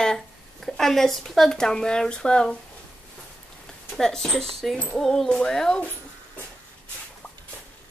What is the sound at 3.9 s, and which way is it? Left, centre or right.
Speech, centre.